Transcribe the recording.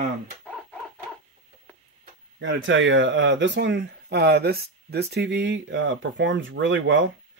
Gotta tell you, this one, this TV performs really well.